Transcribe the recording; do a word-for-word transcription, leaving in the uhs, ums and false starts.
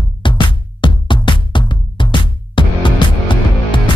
(no speech)